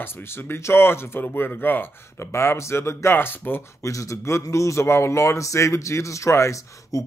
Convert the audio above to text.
You shouldn't be charging for the word of God. The Bible said the gospel, which is the good news of our Lord and Savior Jesus Christ, who